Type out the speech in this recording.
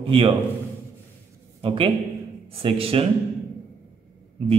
Here. Okay, section B.